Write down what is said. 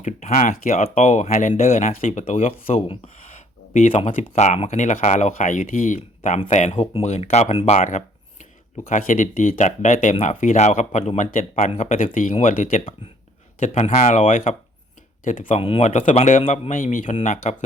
2.5 เกียร์ออโต้ไฮแลนเดอร์นะ4ประตูยกสูง ปี 2013คันนี้ราคาเราขายอยู่ที่ 369,000 บาทครับ ลูกค้าเครดิตดีจัดได้เต็มนะฟรีดาวน์ครับผ่อนอยู่มัน7,000ครับ84งวดหรือ7,500ครับ72งวดรถสวยบางเดิมครับไม่มีชนหนักครับ